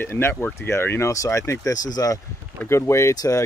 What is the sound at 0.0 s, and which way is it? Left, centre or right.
Speech, left.